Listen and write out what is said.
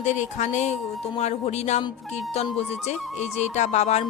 এখানে তোমার হরিনাম কীর্তন বসেছে। এই যে এটা বাবার।